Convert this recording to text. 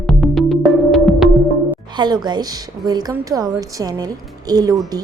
Hello guys, welcome to our channel LOD.